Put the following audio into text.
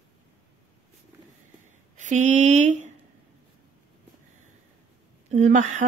في.